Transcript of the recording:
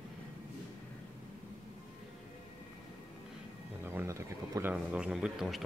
Довольно-таки популярно должно быть, потому что